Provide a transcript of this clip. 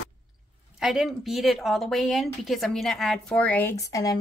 I didn't beat it all the way in because I'm going to add 4 eggs and then